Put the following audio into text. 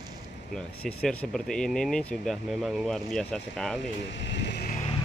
Nah, sisir seperti ini nih sudah memang luar biasa sekali ini.